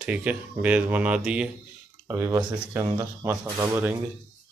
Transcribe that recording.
ठीक है, बेस बना दिए। अभी बस इसके अंदर मसाला भरेंगे।